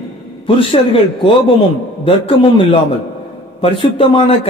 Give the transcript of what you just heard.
புருஷர்கள் கோபமும் தர்க்கமும் இல்லாமல் பரிசுத்தமான.